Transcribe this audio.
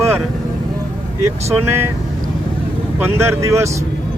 પર 115 દિવસ.